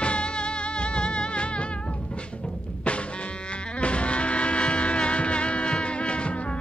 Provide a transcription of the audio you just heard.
(no speech)